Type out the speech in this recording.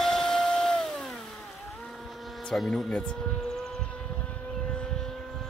2 Minuten jetzt.